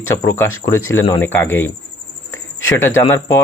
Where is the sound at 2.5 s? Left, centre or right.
Left.